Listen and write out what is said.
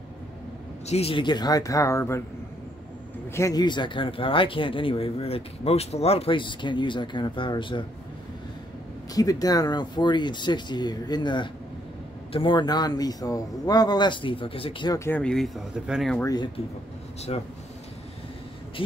It's easy to get high power, but we can't use that kind of power. I can't anyway. Like a lot of places can't use that kind of power, so keep it down around 40 and 60 here in the more non-lethal, well, the less lethal, because it still can be lethal depending on where you hit people. So.